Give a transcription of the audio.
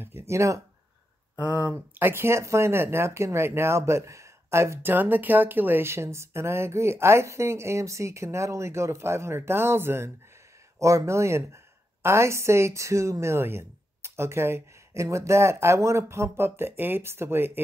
You know, I can't find that napkin right now, but I've done the calculations and I agree. I think AMC can not only go to 500,000 or a million, I say 2 million, okay? And with that, I want to pump up the apes the way